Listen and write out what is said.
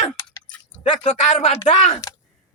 দেখছো কার বাড্ডা।